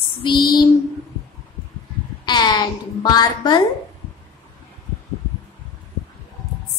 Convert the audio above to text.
Swim and marble.